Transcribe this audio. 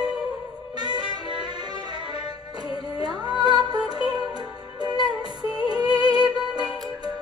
फिर आपके नसीब में।